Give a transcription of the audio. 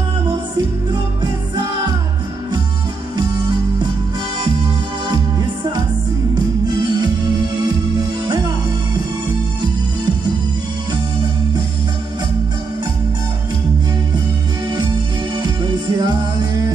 Sin tropezar. Y es así. ¡Venga! Felicidades.